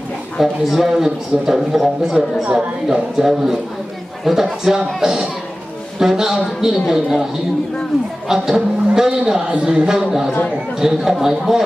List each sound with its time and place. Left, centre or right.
0.4 s a man's voice: centre
8.3 s a man's voice: centre